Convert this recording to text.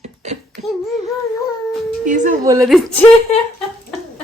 কি সব বলে দিচ্ছে।